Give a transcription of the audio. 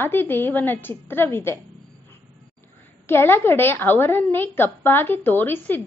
ಆದಿದೇವನ ಚಿತ್ರವಿದೆ. ಕೆಳಗಡೆ ಅವರನ್ನೇ ಕಪ್ಪಾಗಿ ತೋರಿಸಿದ್ದಾರೆ.